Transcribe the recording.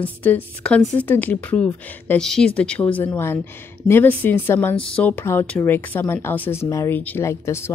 consistently prove that she's the chosen one. Never seen someone so proud to wreck someone else's marriage like this one.